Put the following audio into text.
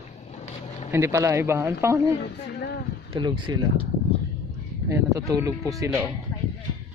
Hindi pala iba. Ano pangalan? Tulog sila. Ayan, natutulog po sila oh.